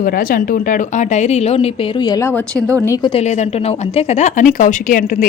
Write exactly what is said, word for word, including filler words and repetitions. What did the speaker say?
యువరాజ్ అంటూ ఉంటాడు. ఆ డైరీలో నీ పేరు ఎలా వచ్చిందో నీకు తెలియదంటున్నావు అంతే కదా అని కౌశికి అంటుంది.